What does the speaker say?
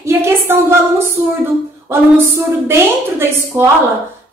E a questão do aluno surdo. O aluno surdo dentro da escola,